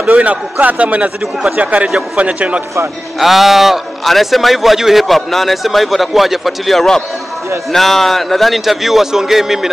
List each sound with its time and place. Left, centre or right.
0.1 s a man's voice: right
3.2 s a man's voice: centre